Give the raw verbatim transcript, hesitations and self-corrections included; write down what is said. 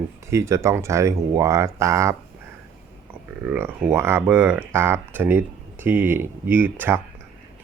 ที่จะต้องใช้หัวตาบ หัว arbor ตาบชนิดที่ยืดชัก